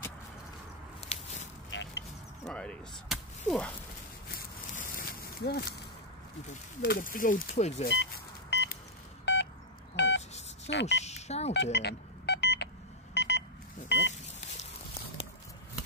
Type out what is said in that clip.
Right, it is. Ooh. Yeah, there's a load of big old twigs there. Oh, it's still shouting. There we go.